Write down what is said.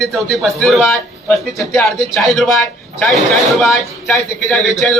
34, 35 रुपये, 35, 36, 38, 40 रुपये, 40, 40 रुपये, 40, 41, 42.